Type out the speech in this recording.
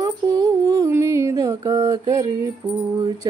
పువ్వు మీద కాకరి పూచ.